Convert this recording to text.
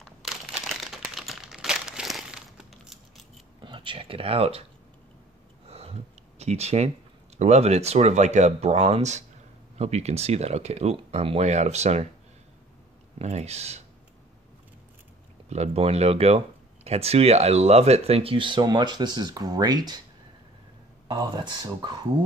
Oh, check it out. Keychain. I love it. It's sort of like a bronze. Hope you can see that. Okay. Ooh, I'm way out of center. Nice. Bloodborne logo. Katsuya, I love it. Thank you so much. This is great. Oh, that's so cool.